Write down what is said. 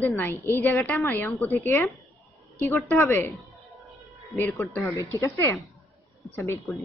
নাই। এই জায়গাটা আমার এই অঙ্ক থেকে কি করতে হবে? বের করতে হবে, ঠিক আছে? আচ্ছা, বের করি।